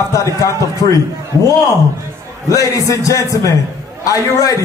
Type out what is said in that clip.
After the count of three. One, ladies and gentlemen, are you ready?